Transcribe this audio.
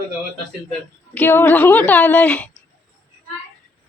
गवत असेल तर. केवढा मोठा आलाय.